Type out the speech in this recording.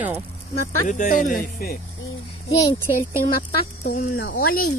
Uma patona. Gruda ele aí, Fê. Gente, ele tem uma patona. Olha.